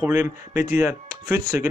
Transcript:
Problem mit dieser Pfütze.